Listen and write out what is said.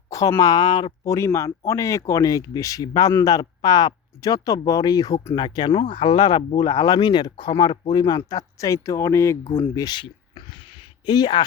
ক্ষমার পরিমাণ অনেক অনেক বেশি। বান্দার পাপ যত বড়ই হোক না কেন, আল্লাহ রাব্বুল আলামিনের ক্ষমার পরিমাণ তার চাইতে অনেক গুণ বেশি। এই।